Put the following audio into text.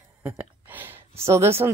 So this one's